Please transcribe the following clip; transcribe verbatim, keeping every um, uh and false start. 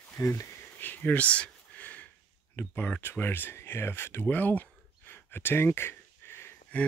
And here's the part where you have the well, a tank, and